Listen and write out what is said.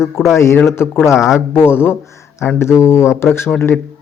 ಕೂಡ ಏರಿಳಿತ ಕೂಡ ಆಗ್ಬೋದು. ಆ್ಯಂಡ್ ಇದು ಅಪ್ರಾಕ್ಸಿಮೇಟ್ಲಿ.